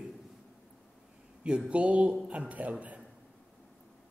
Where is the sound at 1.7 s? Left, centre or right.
Right.